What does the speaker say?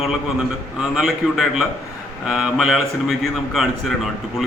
മുകളിലൊക്കെ വന്നിട്ടുണ്ട്. നല്ല ക്യൂട്ടായിട്ടുള്ള മലയാള സിനിമയ്ക്ക് നമുക്ക് കാണിച്ചു തരണം. അടിപൊളി.